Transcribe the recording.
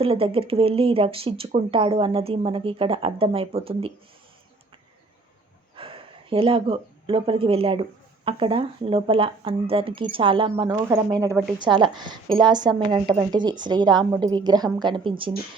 దగ్గరికి వెళ్ళి రక్షించుకుంటాడు అన్నది మనకి ఇక్కడ అర్థమైపోతుంది. ఎలాగో లోపలికి వెళ్ళాడు. అక్కడ లోపల అందరికీ చాలా మనోహరమైనటువంటి, చాలా విలాసమైనటువంటిది శ్రీరాముడి విగ్రహం కనిపించింది.